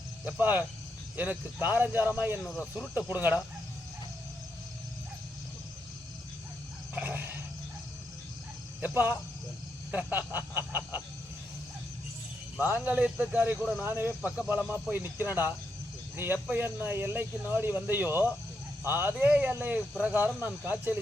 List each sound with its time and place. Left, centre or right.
0.3 s speech: right
2.4 s speech: centre
3.1 s speech: right
6.9 s wild animals: right
8.8 s speech: centre
10.7 s a sound: right
12.5 s speech: right
14.2 s speech: centre
14.7 s speech: right